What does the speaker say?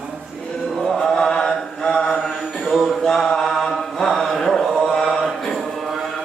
Vivajjantu sabbarogo